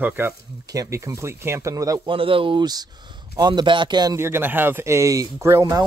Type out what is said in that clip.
Hookup. Can't be complete camping without one of those. On the back end, you're going to have a grill mount.